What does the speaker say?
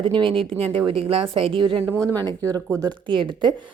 അതിന് വേണ്ടിയിട്ട് ഞാൻ ഒരു ഗ്ലാസ് അരി ഒരു 2-3 മണിക്കൂർ കുതിർത്തിയെടുത്ത്.